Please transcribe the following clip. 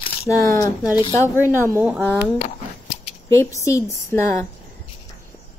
Na-recover na mo ang rape seeds na.